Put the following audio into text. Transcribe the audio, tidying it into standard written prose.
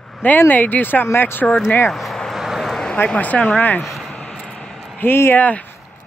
Then they do something extraordinary, like my son Ryan. He